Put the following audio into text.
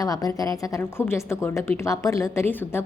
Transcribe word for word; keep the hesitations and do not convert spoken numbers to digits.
वापर करायचा, कारण खूप जास्त कोरडं पीठ वापरलं तरीसुद्धा.